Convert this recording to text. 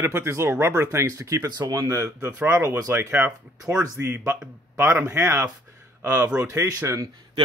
To put these little rubber things to keep it so when the throttle was like half towards the bottom half of rotation,